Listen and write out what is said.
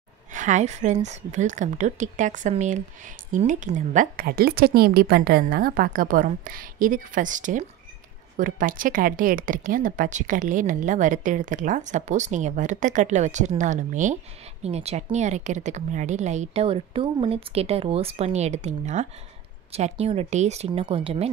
Hi friends, welcome to TikTok சமையல். இன்றைக்கி நம்ம கடலை சட்னி எப்படி பண்ணுறதுன்னு தாங்க பார்க்க போகிறோம். இதுக்கு ஃபஸ்ட்டு ஒரு பச்சை கடலை எடுத்திருக்கேன். அந்த பச்சை கடலையை நல்லா வறுத்து எடுத்துக்கலாம். சப்போஸ் நீங்கள் வறுத்த கடலை வச்சுருந்தாலுமே நீங்கள் சட்னி அரைக்கிறதுக்கு முன்னாடி லைட்டாக ஒரு 2 மினிட்ஸ் கிட்ட ரோஸ்ட் பண்ணி எடுத்திங்கன்னா சட்னியோட டேஸ்ட் இன்னும் கொஞ்சமே.